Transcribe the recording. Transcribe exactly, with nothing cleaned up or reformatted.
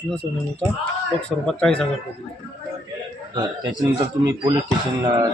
न सोडून रोख स्वरूपात चाळीस हजार रुपये दिले. बरं, त्याच्यानंतर तुम्ही पोलीस स्टेशनला.